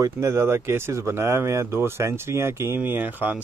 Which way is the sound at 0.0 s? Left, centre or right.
Right.